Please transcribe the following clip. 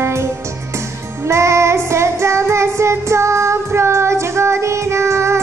Mesec za mesecom prođe godina.